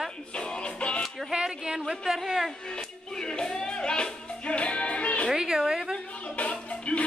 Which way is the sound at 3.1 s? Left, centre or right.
Centre.